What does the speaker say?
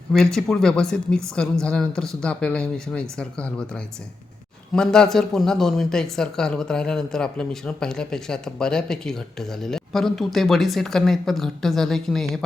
वेलची पूड व्यवस्थित मिक्स करून झाल्यानंतर सुद्धा आपल्याला हे मिश्रण एकसारखं हलवत राहायचं आहे. मंद आचेवर पुन्हा 2 मिनिटं एकसारखं हलवत राहिल्यानंतर आपलं मिश्रण पहिल्यापेक्षा आता बऱ्यापैकी घट्ट झालेलं आहे. परंतु ते वडी सेट करण्याइतपत घट्ट झालं की नाही हे.